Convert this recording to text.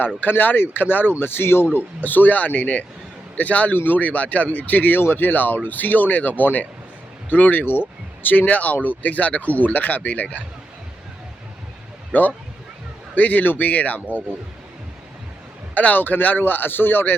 တို့ခင်ဗျားတို့မစည်းရုံးလို့အစိုးရအနေနဲ့တခြားလူမျိုးတွေပါထပ်ပြီးအဓိကရုဏ်းမဖြစ်လာအောင်လို့စည်းရုံးတဲ့သဘောနဲ့သူတို့တွေကိုချိန်နဲ့အောင်လို့ကိစ္စတစ်ခုကိုလက်ခံပေးလိုက်တာနော်ပေးချင်လို့ပေးခဲ့တာမဟုတ်ဘူး။အဲ့ဒါကိုခင်ဗျားတို့ကအစွန်းရောက်တဲ့